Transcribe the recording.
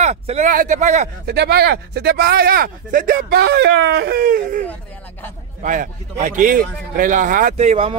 Acelera, se te apaga, se te apaga, se te apaga, se te apaga. Vaya, aquí, relájate y vamos.